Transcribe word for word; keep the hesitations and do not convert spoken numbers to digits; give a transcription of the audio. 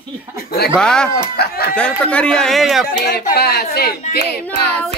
Va. Entonces le tocaría a ella. Que pase, que pase.